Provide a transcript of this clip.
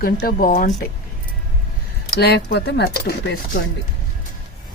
ఉంటే బాగుంటాయి, లేకపోతే మెత్తటి ఉప్పు వేసుకోండి.